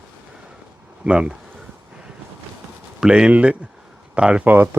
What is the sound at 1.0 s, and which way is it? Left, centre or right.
Speech, centre.